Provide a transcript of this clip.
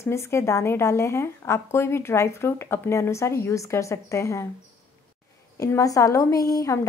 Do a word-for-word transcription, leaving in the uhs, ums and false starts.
किशमिश के दाने डाले हैं। आप कोई भी ड्राई फ्रूट अपने अनुसार यूज़ कर सकते हैं। इन मसालों में ही हम।